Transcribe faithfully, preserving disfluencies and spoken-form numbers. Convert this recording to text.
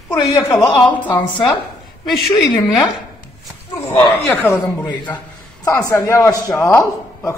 Burayı yakala, al Tansel. Ve şu elimle yakaladım burayı da. Tansel yavaşça al. Bak.